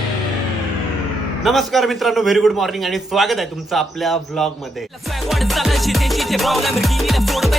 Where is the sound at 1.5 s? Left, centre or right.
Centre.